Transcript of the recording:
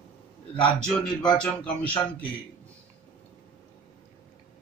রাজ্য নির্বাচন কমিশনকে।